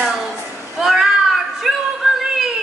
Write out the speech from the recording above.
For our Jubilee!